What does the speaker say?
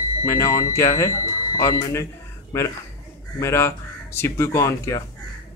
मैंने ऑन किया है और मैंने मेरा CPU को ऑन किया।